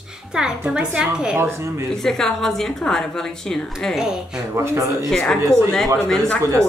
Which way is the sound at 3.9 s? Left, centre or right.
Centre.